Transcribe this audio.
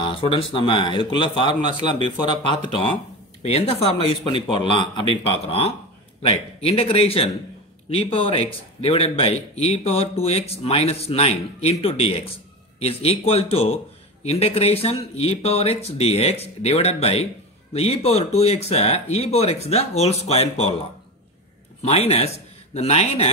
Students, நம்ம இதுக்குள்ள ஃபார்முலாஸ்லாம் பிஃபோராக பார்த்துட்டோம். இப்போ எந்த ஃபார்முலா யூஸ் பண்ணி போடலாம் அப்படின்னு பார்க்குறோம். Right, integration e power x divided by e power 2x minus 9 into dx is equal to integration e power x dx divided by the e power 2x e power x the whole square போடலாம், minus இந்த 9.